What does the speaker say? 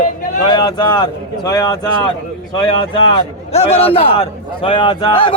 6000, 6000, 6000, 6000, 6000।